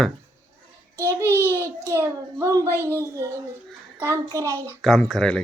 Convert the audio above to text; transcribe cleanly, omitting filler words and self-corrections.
ते बी ते मुंबईला गेले काम करायला. काम करायला.